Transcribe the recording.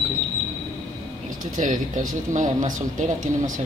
Este se dedica, es más soltera, tiene más.